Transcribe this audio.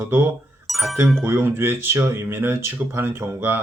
같은 고용주의 취업 이민을 취급하는 경우가